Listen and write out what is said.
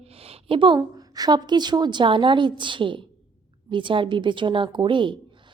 এবং সব কিছু জানার ইচ্ছে, বিচার বিবেচনা করে।